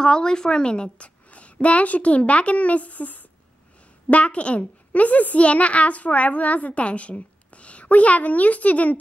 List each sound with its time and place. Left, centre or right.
0.0 s a woman's voice: centre